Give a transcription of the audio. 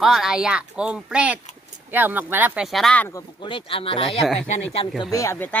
Kol aya komplit. Ya mak mela peseran kerupuk kulit amaraya peseran ican kebi abi teh.